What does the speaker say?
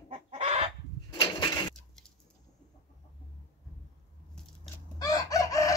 (no speech)